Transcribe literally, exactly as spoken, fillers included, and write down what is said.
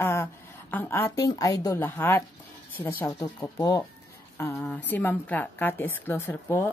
Uh, ang ating idol lahat. Sila shoutout ko po. Uh, si Ma'am Cathy Escloser po.